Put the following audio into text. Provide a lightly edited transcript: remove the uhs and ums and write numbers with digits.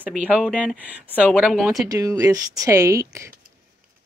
To be holding. So what I'm going to do is take